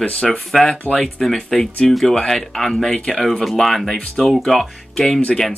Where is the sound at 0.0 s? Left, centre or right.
Left.